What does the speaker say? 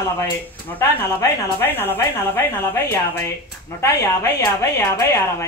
40, 140 40 40 40 40 50, 150 50 50 60.